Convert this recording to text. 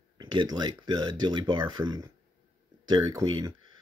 Get like the Dilly Bar from Dairy Queen.